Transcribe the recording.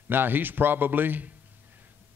Now, he's probably